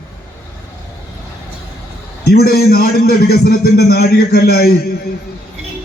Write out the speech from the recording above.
ഇവിടെ ഈ നാടിന്റെ വികസനത്തിന്റെ നാഴികക്കല്ലായി.